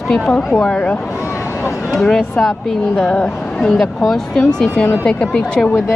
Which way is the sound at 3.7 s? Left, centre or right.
Centre.